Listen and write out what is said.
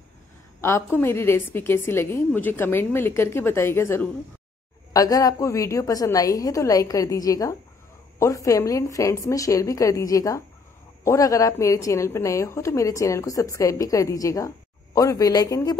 आपको मेरी रेसिपी कैसी लगी मुझे कमेंट में लिख करके बताइएगा ज़रूर। अगर आपको वीडियो पसंद आई है तो लाइक कर दीजिएगा और family and friends में शेयर भी कर दीजिएगा। और अगर आप मेरे चैनल पर नए हो तो मेरे चैनल को सब्सक्राइब भी कर दीजिएगा और बेल आइकन के।